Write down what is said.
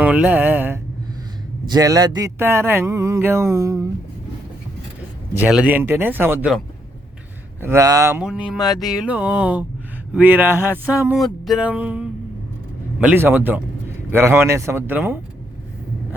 జలధి తరంగం. జలధి అంటేనే సముద్రం. రాముని మదిలో విరహ సముద్రం. మళ్ళీ సముద్రం, విరహం అనే సముద్రము.